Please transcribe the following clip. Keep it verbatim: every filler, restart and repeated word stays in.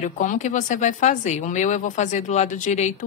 Como que você vai fazer? O meu eu vou fazer do lado direito.